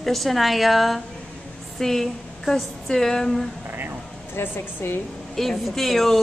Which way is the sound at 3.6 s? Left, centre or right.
Right.